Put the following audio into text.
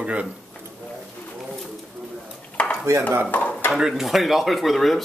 Good. We had about $120 worth of ribs.